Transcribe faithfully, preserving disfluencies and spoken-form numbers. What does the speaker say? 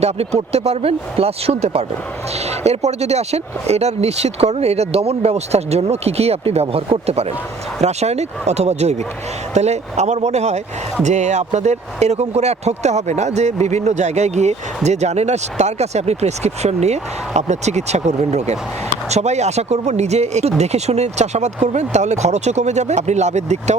এটা আপনি পড়তে পারবেন প্লাস শুনতে পারবেন। এরপরে যদি আসেন, এটার নিশ্চিতকরণ, এটা দমন ব্যবস্থার জন্য কি কি আপনি ব্যবহার করতে পারেন, রাসায়নিক অথবা জৈবিক। তাহলে আমার মনে হয় যে আপনাদের এরকম করে আর ঠকতে হবে না যে বিভিন্ন জায়গায় গিয়ে যে জানে না তার কাছে আপনি প্রেসক্রিপশন নিয়ে আপনার চিকিৎসা করবেন রোগের। সবাই আশা করব নিজে একটু দেখে শুনে চাষাবাদ করবেন, তাহলে খরচও কমে যাবে, আপনি লাভের দিকটাও।